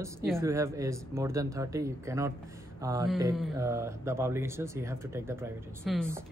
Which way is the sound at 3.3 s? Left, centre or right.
Centre.